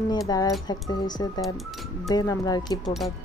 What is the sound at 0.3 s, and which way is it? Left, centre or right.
Speech, centre.